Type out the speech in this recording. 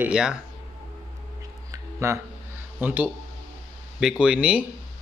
Ya. Nah, untuk beko ini.